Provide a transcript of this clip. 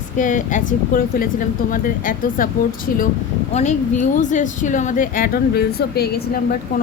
Achieve করে ফেলেছিলাম। তোমাদের এত সাপোর্ট ছিল, অনেক ভিউজ এসেছিলো, আমাদের অ্যাড অন রিলসও পেয়ে গেছিলাম, বাট কোনো।